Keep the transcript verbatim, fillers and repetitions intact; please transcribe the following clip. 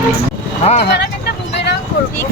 হ্যাঁ। এবার আমি একটা বুমেরাং করবো।